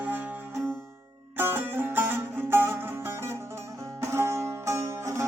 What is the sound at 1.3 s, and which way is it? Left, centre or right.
Music, right.